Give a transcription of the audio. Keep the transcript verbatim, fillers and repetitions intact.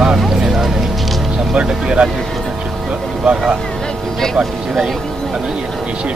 अडचण येणार नाही. शंभर टक्के राज्य शुल्क विभाग हा तुमच्या पाठीशी राहील आणि एशी.